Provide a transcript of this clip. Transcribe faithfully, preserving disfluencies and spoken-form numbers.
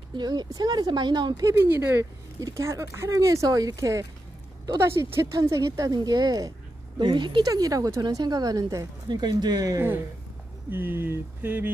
생활에서 많이 나온 폐비닐을 이렇게 활용해서 이렇게 또다시 재탄생했다는 게 너무 예. 획기적이라고 저는 생각하는데. 그러니까 이제 네. 이 폐비.